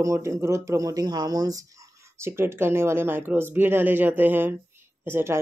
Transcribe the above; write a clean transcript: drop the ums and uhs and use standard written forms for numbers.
Growth promoting hormones secrete करने वाले microbes भी डाले जाते हैं, जैसे।